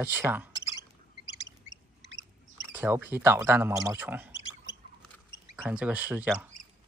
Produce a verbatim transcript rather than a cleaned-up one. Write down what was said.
抢调皮捣蛋的毛毛虫，看这个视角。